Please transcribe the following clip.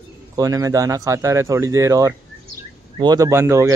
कोने में दाना खाता रहे थोड़ी देर और वो तो बंद हो गया।